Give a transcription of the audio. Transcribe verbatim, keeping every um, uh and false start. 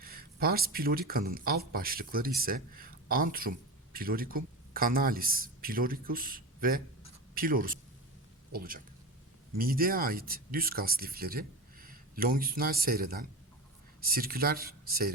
Pars pylorica'nın alt başlıkları ise antrum pyloricum, canalis pyloricus ve pylorus olacak. Mideye ait düz kas lifleri longitudinal seyreden, sirküler seyreden.